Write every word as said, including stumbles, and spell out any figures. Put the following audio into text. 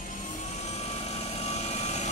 (no speech)